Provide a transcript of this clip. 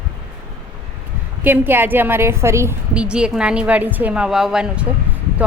કેમ કે આજે અમારે ફરી બીજી એક નાની વાડી છે, એમાં વાવવાનું છે. તો.